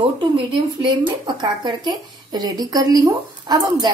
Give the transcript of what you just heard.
Low to medium flame में पका करके रेडी कर ली हूँ। अब हम